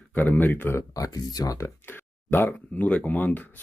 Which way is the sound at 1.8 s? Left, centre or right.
Left.